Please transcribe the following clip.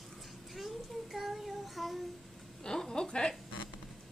Time to go home. Oh, okay.